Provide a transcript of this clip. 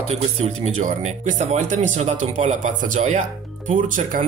In questi ultimi giorni. Questa volta mi sono dato un po' la pazza gioia, pur cercando